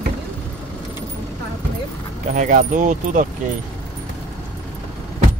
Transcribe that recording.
Carregador, tudo ok.